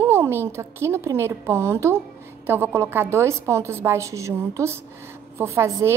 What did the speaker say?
Um aumento aqui no primeiro ponto, então, vou colocar dois pontos baixos juntos, vou fazer